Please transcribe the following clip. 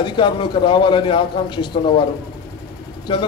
అధికారంలోకి రావాలని ఆకాంక్షిస్తున్నవారు.